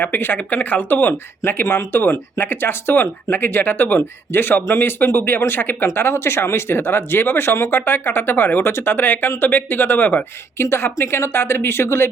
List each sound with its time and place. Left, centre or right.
0.0 s speech: left
5.9 s speech: left